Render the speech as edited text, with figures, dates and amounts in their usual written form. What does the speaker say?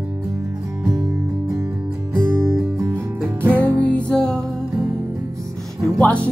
That carries us and washes.